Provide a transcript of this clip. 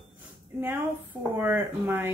Now for my